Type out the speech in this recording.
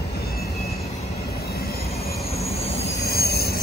(no speech)